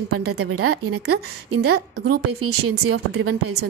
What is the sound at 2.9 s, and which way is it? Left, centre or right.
Speech, right.